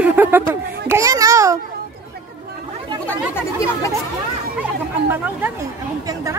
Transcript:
Ganyan, oh. Ay, agam-amangaw dan eh. Agumpiang.